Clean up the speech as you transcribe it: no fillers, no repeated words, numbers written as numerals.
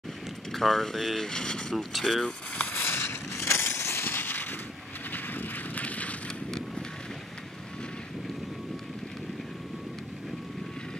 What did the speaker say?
Carly, 2.